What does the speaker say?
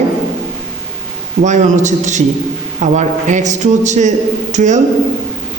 Y one হচ্ছে 3, আবার x two হচ্ছে 12।